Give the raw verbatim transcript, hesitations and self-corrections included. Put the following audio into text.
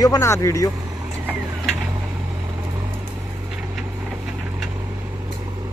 बना वीडियो।